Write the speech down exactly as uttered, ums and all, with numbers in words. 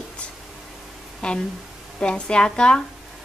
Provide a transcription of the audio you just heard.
And Balenciaga.